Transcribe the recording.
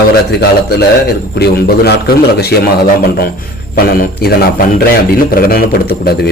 நவராத்திரி காலத்தில் இருக்கக்கூடிய 9 நாட்களும் ரகசியமாக தான் பண்ணணும். இதை நான் பண்ணுறேன் அப்படின்னு பிரகடனப்படுத்தக்கூடாது.